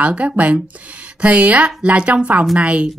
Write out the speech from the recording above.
Các bạn. Thì á là trong phòng này.